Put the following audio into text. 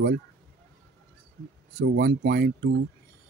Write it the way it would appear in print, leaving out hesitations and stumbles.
So 1.2.